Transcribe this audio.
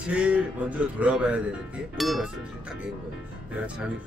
제일 먼저 돌아봐야 되는 게 오늘 말씀드린 딱 이런 거예요. 내가 잠이